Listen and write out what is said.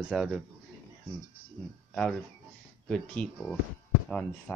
Out of good people on the